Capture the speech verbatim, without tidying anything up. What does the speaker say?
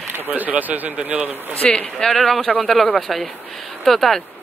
Pues se has entendido. Sí, ahora os vamos a contar lo que pasó ayer. Total.